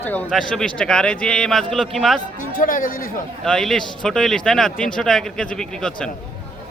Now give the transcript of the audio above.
420 টাকা। আর এই যে এই মাছগুলো কি মাছ? 300 টাকা কেজি ইলিশ মাছ। ইলিশ, ছোট ইলিশ, তাই না? 300 টাকা কেজি বিক্রি করছেন।